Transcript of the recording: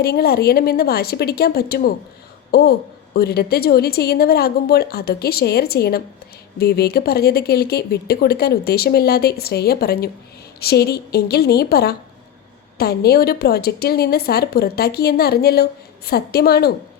കാര്യങ്ങൾ അറിയണമെന്ന് വാശി പിടിക്കാൻ പറ്റുമോ? ഓ, ഒരിടത്ത് ജോലി ചെയ്യുന്നവരാകുമ്പോൾ അതൊക്കെ ഷെയർ ചെയ്യണം. വിവേക് പറഞ്ഞത് കേൾക്കെ വിട്ടുകൊടുക്കാൻ ഉദ്ദേശമില്ലാതെ ശ്രേയ പറഞ്ഞു. ശരി, എങ്കിൽ നീ പറ. തന്നെ ഒരു പ്രോജക്റ്റിൽ നിന്ന് സാർ പുറത്താക്കിയെന്ന് അറിഞ്ഞല്ലോ, സത്യമാണോ?